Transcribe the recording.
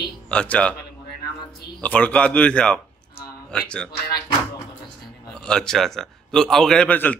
अच्छा, पहले मुरैना में थी। फर्रुखाबाद में थे आप? हाँ, अच्छा। मुरैना की प्रॉपर रहने वाले। अच्छा, तो आओ गए पर चलते।